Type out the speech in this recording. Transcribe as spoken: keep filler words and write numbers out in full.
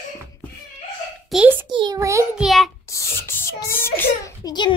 Киски, вы где? Кис-кис-кис.